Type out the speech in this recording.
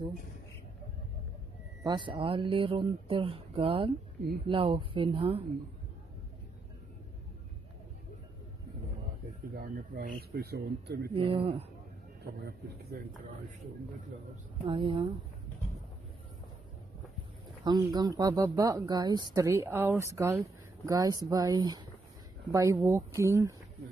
Fast alle runtergehen, laufen, ha? Ja, wie lange brauchen es bis unten? Mit Ja. Aber ich habe gesehen, 3 Stunden, glaube ich. Ah, ja. Hanggang pababa, guys, 3 hours, guys, by walking.